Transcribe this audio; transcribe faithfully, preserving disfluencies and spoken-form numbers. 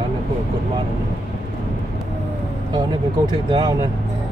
ၼႆႉ ၵူၼ်းမႃးၼႃႇ။ ဢိူဝ်ႈ ၼႆႉပဵၼ်ၵုင်းထဵပ်ႈတြႃးၼႃႇ။